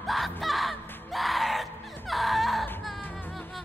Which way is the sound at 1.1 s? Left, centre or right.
Centre.